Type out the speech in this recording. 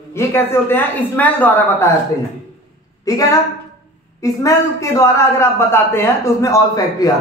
ये कैसे होते हैं? स्मेल द्वारा बताते हैं, ठीक है ना। स्मेल के द्वारा अगर आप बताते हैं तो उसमें ऑल्फैक्टरी।